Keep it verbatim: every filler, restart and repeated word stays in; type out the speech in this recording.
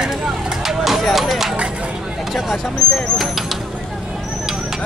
से आते हैं, अच्छा खासा मिलता है।